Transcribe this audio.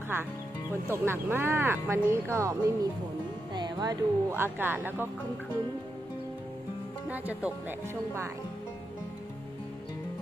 ค่ะฝนตกหนักมาก วันนี้ก็ไม่มีฝน แต่ว่าดูอากาศแล้วก็ครึ้มๆ น่าจะตกแหละช่วงบ่าย